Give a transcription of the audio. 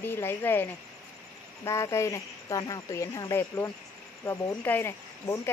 Đi lấy về này. 3 cây này, toàn hàng tuyển, hàng đẹp luôn. Và 4 cây này, 4 cây.